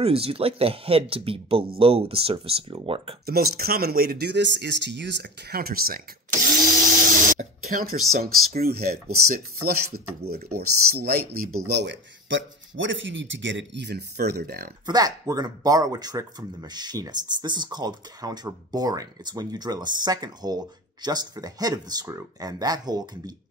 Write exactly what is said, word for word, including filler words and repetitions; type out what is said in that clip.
You'd like the head to be below the surface of your work. The most common way to do this is to use a countersink. A countersunk screw head will sit flush with the wood or slightly below it, but what if you need to get it even further down? For that, we're gonna borrow a trick from the machinists. This is called counterboring. It's when you drill a second hole just for the head of the screw, and that hole can be